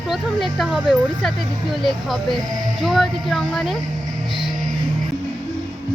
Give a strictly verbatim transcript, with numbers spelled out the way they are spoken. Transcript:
প্রথম লেগটা হবে ওড়িশাতে, দ্বিতীয় লেগ হবে যুবভারতী ক্রীড়াঙ্গনে।